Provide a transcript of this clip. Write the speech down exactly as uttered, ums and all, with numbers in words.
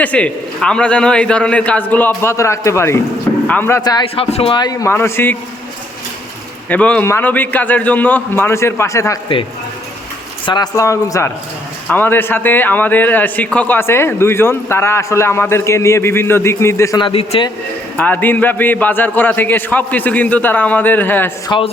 দেশে আমরা যেন এই ধরনের কাজগুলো অব্যাহত রাখতে পারি। আমরা চাই সব সময় মানসিক এবং মানবিক কাজের জন্য মানুষের পাশে থাকতে। স্যার, আসসালামু আলাইকুম। স্যার, আমাদের সাথে আমাদের আহ, শিক্ষকও আছে দুইজন, তারা আসলে আমাদেরকে নিয়ে বিভিন্ন দিক নির্দেশনা দিচ্ছে। আর দিনব্যাপী বাজার করা থেকে সব কিছু কিন্তু তারা আমাদের হ্যাঁ, সহযোগিতা।